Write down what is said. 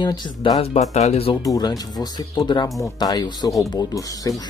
Antes das batalhas ou durante, você poderá montar aí o seu robô do seu